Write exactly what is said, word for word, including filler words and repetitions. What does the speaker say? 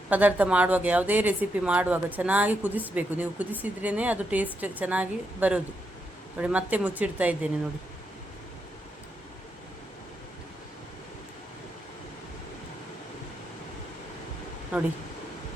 ಪದಾರ್ಥ ಮಾಡುವಾಗ, ಯಾವುದೇ ರೆಸಿಪಿ ಮಾಡುವಾಗ ಚೆನ್ನಾಗಿ ಕುದಿಸಬೇಕು. ನೀವು ಕುದಿಸಿದ್ರೇ ಅದು ಟೇಸ್ಟ್ ಚೆನ್ನಾಗಿ ಬರೋದು. ನೋಡಿ, ಮತ್ತೆ ಮುಚ್ಚಿಡ್ತಾ ಇದ್ದೇನೆ ನೋಡಿ. ನೋಡಿ.